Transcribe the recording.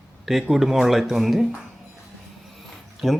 Teakwood model అయితే ఉంది.